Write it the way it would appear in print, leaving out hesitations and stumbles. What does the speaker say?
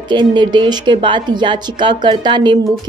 के निर्देश के बाद याचिकाकर्ता ने मुख्य